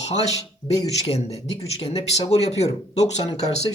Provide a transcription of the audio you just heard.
B üçgende, dik üçgende Pisagor yapıyorum. 90'ın karşısı.